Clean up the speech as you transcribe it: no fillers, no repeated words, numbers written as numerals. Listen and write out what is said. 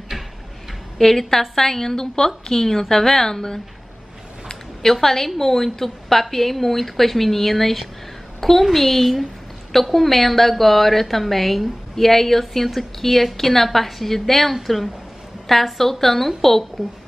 Ele tá saindo um pouquinho, tá vendo? Eu falei muito, papiei muito com as meninas. Comi, tô comendo agora também. E aí eu sinto que aqui na parte de dentro tá soltando um pouco.